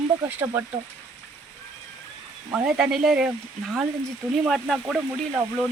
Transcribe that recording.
ரொம்ப கஷ்டப்பட்டோம். மழை தண்ணியில் 4-5 துணி மாட்டினா கூட முடியல, அவ்வளோ.